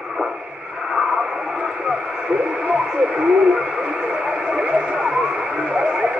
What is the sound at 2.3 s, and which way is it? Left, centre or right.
Radio, right.